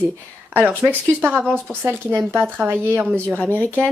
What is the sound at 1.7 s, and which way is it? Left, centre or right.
Speech, centre.